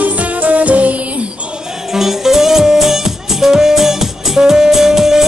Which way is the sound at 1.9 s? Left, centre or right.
Centre.